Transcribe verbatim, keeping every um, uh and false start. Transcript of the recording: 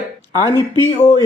आणि P O.